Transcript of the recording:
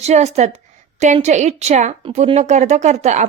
असतात त्यांच्या इच्छा पूर्ण करता करता.